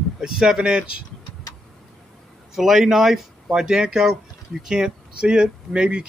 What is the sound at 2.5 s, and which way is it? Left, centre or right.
Speech, centre.